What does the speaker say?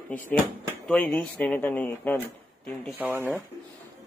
इसलिए तो ही रिस्क लेने का नहीं, इतना टीम सामान है।